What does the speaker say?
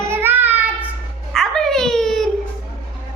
Raj Amreen.